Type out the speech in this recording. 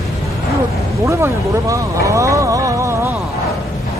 이거 노래방이야, 노래방.